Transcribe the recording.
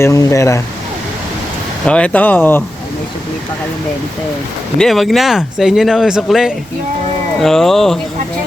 Yung pera. Oh, eto, oh. May sukli pa kayo 20. Hindi, wag na. Sa inyo na yung sukli. Oo.